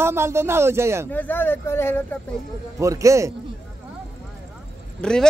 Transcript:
A Maldonado, Chayanne. No sabe cuál es el otro apellido. ¿Por qué? Rivera.